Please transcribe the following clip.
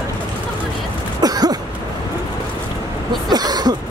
선물이에요?